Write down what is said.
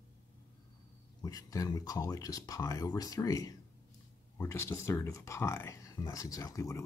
which then we call it just pi over 3, or just a third of a pi, and that's exactly what it